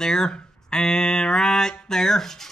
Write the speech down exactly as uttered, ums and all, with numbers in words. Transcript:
There and right there.